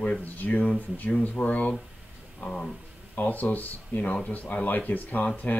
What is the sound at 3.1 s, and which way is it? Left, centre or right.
Speech, left.